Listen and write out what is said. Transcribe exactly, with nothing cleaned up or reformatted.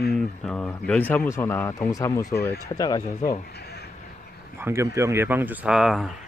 어, 면사무소나 동사무소에 찾아가셔서 광견병 예방주사.